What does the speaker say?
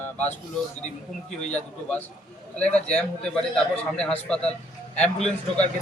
বাসগুলো যদি মুখোমুখি হয়ে যায় দুটো বাস, তাহলে একটা জ্যাম হতে পারে। তারপর সামনে হাসপাতাল, অ্যাম্বুলেন্স ঢোকার ক্ষেত্রে।